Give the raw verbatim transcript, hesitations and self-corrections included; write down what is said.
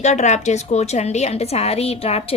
Drop చేసుకోవచ్చు అండి. అంటే శారీ డ్రాప్.